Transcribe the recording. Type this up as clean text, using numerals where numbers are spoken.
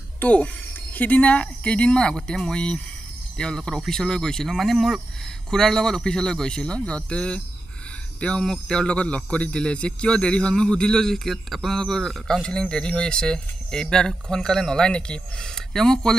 তো সিদিনা কেইদিনমান আগতে মই তেওঁলোকৰ অফিচলৈ গৈছিলোঁ, মানে মোৰ খুৰাৰ লগত অফিচলৈ গৈছিলোঁ, যাতে তেওঁ মোক তেওঁৰ লগত লগ কৰি দিলে যে কিয় দেৰি হ'ল। মই সুধিলোঁ যে আপোনালোকৰ কাউন্সিলিং দেৰি হৈ আছে, এইবাৰ সোনকালে নোলায় নেকি? তেওঁ মোক ক'লে।